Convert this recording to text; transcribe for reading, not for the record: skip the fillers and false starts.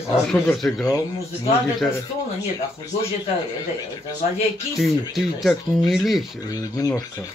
А Шуберт играл на Музыкант это гитаре. Стона, нет, а художник это владея кистью. Ты так не лезь немножко.